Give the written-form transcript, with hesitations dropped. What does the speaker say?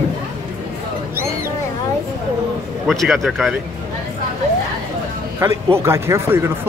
And my ice cream. What you got there, Kylie? Kylie, whoa, guy, careful, you're gonna fall.